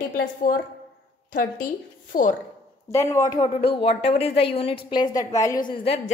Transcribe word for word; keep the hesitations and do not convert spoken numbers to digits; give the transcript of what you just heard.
Plus four, thirty-four. Then what you have to do, whatever is the units place that values is there,